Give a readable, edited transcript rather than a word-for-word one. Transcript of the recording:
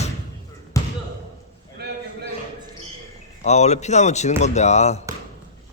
아, 원래 피나면 지는 건데, 아.